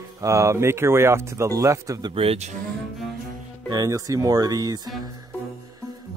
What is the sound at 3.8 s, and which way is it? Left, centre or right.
Speech, right.